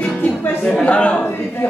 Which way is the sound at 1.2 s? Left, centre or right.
Left.